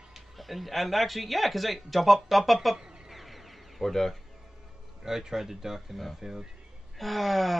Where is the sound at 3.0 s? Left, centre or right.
Centre.